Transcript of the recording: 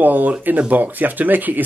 Board in a box. You have to make it.